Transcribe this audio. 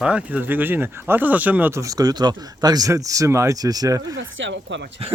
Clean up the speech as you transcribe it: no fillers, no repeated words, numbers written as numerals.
Tak? I to 2 godziny. Ale to zobaczymy o to wszystko jutro. Także trzymajcie się. Już was chciałam okłamać.